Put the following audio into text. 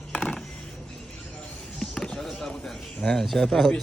Ayan, shout out.